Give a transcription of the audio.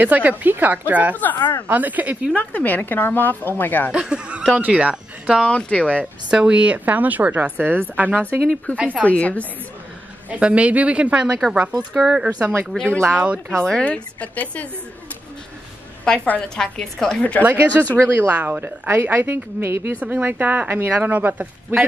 It's like a peacock dress. What's up with the arm? If you knock the mannequin arm off, oh my God. Don't do that. Don't do it. So we found the short dresses. I'm not seeing any poofy sleeves. But maybe we can find like a ruffle skirt or some like really loud color. Sleeves, but this is by far the tackiest color dress. Like it's just really loud. I think maybe something like that. I mean, I don't know about the...